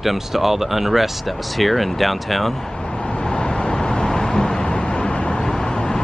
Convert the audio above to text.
Victims to all the unrest that was here in downtown.